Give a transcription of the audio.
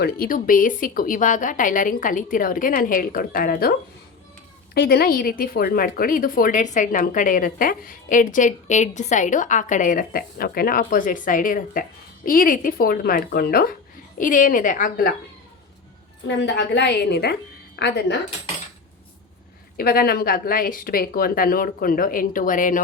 ಇದು ಬೇಸಿಕ್ಕು. ಇವಾಗ ಟೈಲರಿಂಗ್ ಕಲಿತಿರೋರಿಗೆ ನಾನು ಹೇಳ್ಕೊಡ್ತಾ ಇರೋದು. ಇದನ್ನು ಈ ರೀತಿ ಫೋಲ್ಡ್ ಮಾಡ್ಕೊಳ್ಳಿ. ಇದು ಫೋಲ್ಡೆಡ್ ಸೈಡ್ ನಮ್ಮ ಕಡೆ ಇರುತ್ತೆ, ಎಡ್ಜ್ ಸೈಡು ಆ ಕಡೆ ಇರುತ್ತೆ, ಓಕೆನಾ? ಆಪೋಸಿಟ್ ಸೈಡ್ ಇರುತ್ತೆ. ಈ ರೀತಿ ಫೋಲ್ಡ್ ಮಾಡಿಕೊಂಡು ಇದೇನಿದೆ ಅಗಲ, ನಮ್ಮದು ಅಗಲ ಏನಿದೆ ಅದನ್ನು ಇವಾಗ ನಮ್ಗೆ ಅಗಲ ಎಷ್ಟು ಬೇಕು ಅಂತ ನೋಡಿಕೊಂಡು 8.5ನೋ.